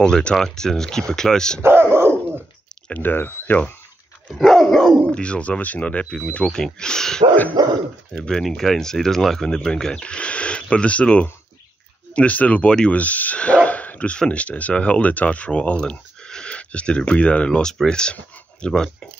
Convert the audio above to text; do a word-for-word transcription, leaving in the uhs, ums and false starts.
Hold her tight and keep her close. And uh, yeah, Diesel's obviously not happy with me talking. They're burning cane, so he doesn't like when they burn cane. But this little, this little body was, it was finished. Eh? So I held it tight for a while and just let it breathe out her last breaths. It was about